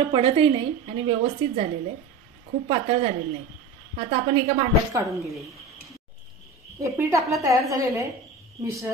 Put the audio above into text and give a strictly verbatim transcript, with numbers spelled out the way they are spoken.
पडतही नाही आणि व्यवस्थित झालेलं आहे, खूप पातळ झालेलं नाही. आता आपण एका भांड्यात काढून घेऊया. हे पीठ आपलं तयार झालेलं आहे मिश्रण.